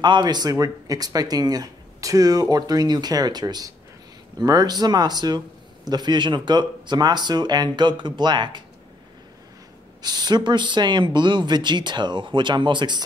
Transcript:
Obviously, we're expecting 2 or 3 new characters. Merge Zamasu, the fusion of Zamasu and Goku Black, Super Saiyan Blue Vegito, which I'm most